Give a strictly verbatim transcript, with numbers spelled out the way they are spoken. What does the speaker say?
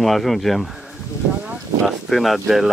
Ajungem la stâna de la